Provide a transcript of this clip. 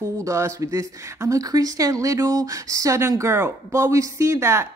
Fooled us with this, I'm a Christian little Southern girl. But we've seen that.